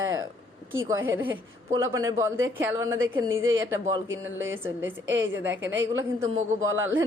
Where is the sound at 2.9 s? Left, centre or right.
Right.